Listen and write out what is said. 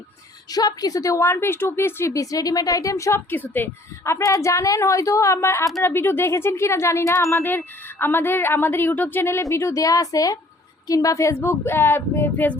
সব কিছুতে, one piece, two piece, three piece, readymade item সব কিছুতে। আপনারা জানেন হয়তো, আপনারা ভিডিও দেখেছেন কি না জানি না, আমাদের ইউটিউব চ্যানেলে ভিডিও দেওয়া আছে কিংবা ফেসবুক।